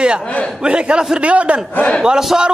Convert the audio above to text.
Wixii kala firdhiyo oo dhan waa la soo.